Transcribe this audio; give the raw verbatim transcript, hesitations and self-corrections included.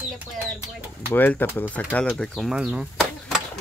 Sí le puede dar vuelta. Vuelta, pero sacarlas de comal, ¿no?